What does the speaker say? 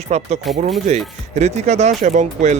প্রাপ্ত খবর অনুযায়ী ঋতিকা দাস এবং কোয়েল।